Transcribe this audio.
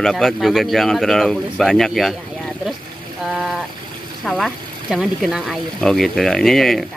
Dapat juga jangan terlalu banyak ya. Ya, terus sawah jangan digenang air. Oh gitu ya. Ini.